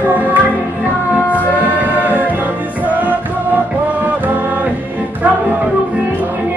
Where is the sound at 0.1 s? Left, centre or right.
Right.